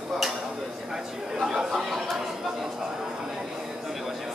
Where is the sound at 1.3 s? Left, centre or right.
Centre.